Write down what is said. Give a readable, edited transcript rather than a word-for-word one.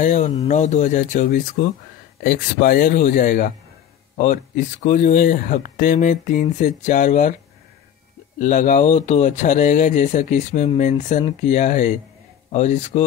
है और 9/2024 को एक्सपायर हो जाएगा। और इसको जो है हफ्ते में 3 से 4 बार लगाओ तो अच्छा रहेगा, जैसा कि इसमें मेंशन किया है। और इसको।